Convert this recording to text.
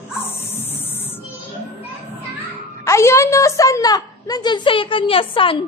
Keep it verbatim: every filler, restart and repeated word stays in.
Ayun no, sun na. Nandyan sa kanya sun.